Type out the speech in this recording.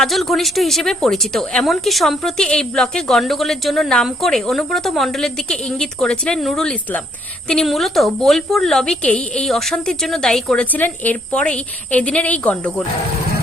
কাজল ঘনিষ্ঠ হিসেবে পরিচিত। এমনকি সম্প্রতি এই ব্লকে গন্ডগোলের জন্য নাম করে অনুব্রত মণ্ডলের দিকে ইঙ্গিত করেছিলেন নুরুল ইসলাম। তিনি মূলত বোলপুর লবিকেই এই অশান্তির জন্য দায়ী করেছিলেন। এরপরেই এদিনের এই গন্ডগোল।